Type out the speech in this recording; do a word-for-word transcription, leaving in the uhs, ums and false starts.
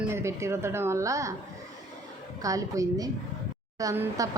మీద పెట్టి రుద్దడం వల్ల కాలిపోయింది అంతా.